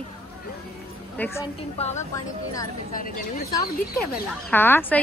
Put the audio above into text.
देख। कैंटीन पावे पानी पीना और फिर सारे जने। उधर साफ दिखे पहला। हाँ, सही।